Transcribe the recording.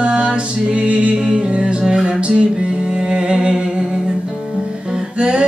I see is an empty bin.